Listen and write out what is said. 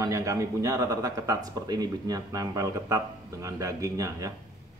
Yang kami punya rata-rata ketat seperti ini, bijinya nempel ketat dengan dagingnya ya.